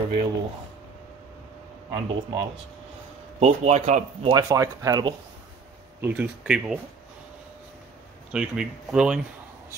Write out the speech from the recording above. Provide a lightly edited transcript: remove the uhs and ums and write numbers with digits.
Available on both models. Both Wi-Fi compatible, Bluetooth capable. So you can be grilling,